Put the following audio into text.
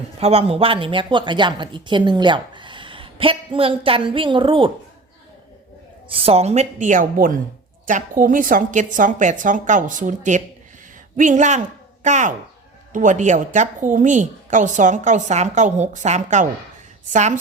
เพราะว่าหมู่บ้านนี่แม่ครัวกระย่ำกันอีกเทียนหนึ่งแล้ว เพชรเมืองจันทร์วิ่งรูด 2 เม็ดเดียวบน จับคู่มี 2 7 2 8 2 9 0 7 วิ่งล่าง 9 ตัวเดียว จับคู่มี 92 93 96 39 3